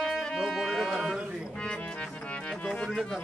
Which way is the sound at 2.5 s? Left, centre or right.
Centre.